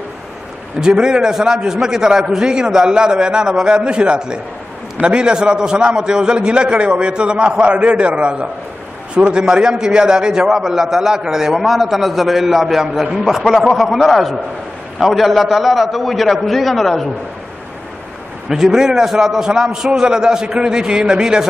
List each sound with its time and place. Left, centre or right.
0.7 s a man's voice: centre
18.5 s a man's voice: centre